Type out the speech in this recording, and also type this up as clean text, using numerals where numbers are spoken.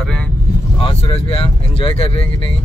रहे हैं। और सूरज भैया एंजॉय कर रहे हैं कि नहीं?